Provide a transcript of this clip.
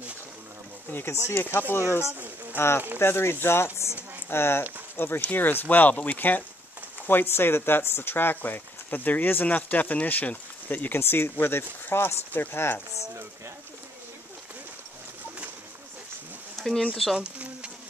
And you can see a couple of those feathery dots over here as well, but we can't quite say that that's the trackway. But there is enough definition that you can see where they've crossed their paths. Vind je interessant?